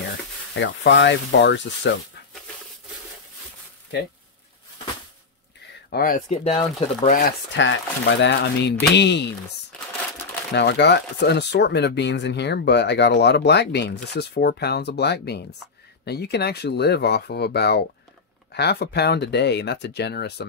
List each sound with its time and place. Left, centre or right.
0.6 s speech: left
3.9 s speech: left
5.9 s speech: left
7.1 s speech: left
10.5 s speech: left